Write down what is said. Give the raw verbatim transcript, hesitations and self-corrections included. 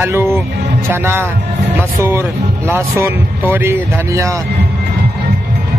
आलू, चना, मसूर, लहसुन, तोरी, धनिया।